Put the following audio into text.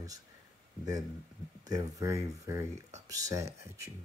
They're very, very upset at you.